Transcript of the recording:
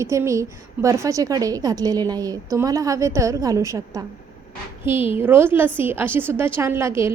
इथे मी बर्फाचे खडे घातलेले नाही आहे, तुम्हाला हवे तर घालू शकता. ही रोज लस्सी अशीसुद्धा छान लागेल.